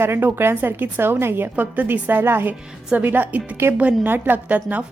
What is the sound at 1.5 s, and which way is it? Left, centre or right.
Speech, right.